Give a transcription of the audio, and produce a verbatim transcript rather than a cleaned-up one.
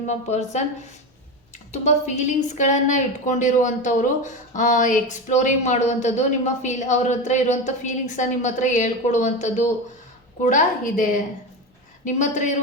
ನಿಮ್ಮ ಪರ್ಸನ್ ತುಂಬ ಫೀಲಿಂಗ್ಸ್ಗಳನ್ನು ಇಟ್ಕೊಂಡಿರುವಂಥವ್ರು. ಎಕ್ಸ್ಪ್ಲೋರಿಂಗ್ ಮಾಡುವಂಥದ್ದು, ನಿಮ್ಮ ಫೀಲ್ ಅವ್ರ ಹತ್ರ ಇರುವಂಥ ಫೀಲಿಂಗ್ಸ್ನ ನಿಮ್ಮ ಹತ್ರ ಹೇಳ್ಕೊಡುವಂಥದ್ದು ಕೂಡ ಇದೆ. ನಿಮ್ಮ ಹತ್ರ ಇರುವ.